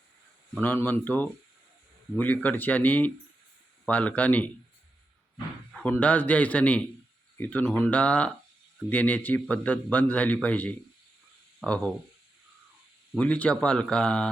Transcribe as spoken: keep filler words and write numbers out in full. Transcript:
म्हणून म्हणतो, मुलीकडच्यानी पालकांनी हुंडाच द्यायचा नाही. इथून हुंडा देण्याची पद्धत बंद झाली पाहिजे. अहो, मुलीच्या पालका.